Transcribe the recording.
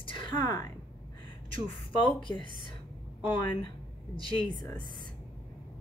Time to focus on Jesus.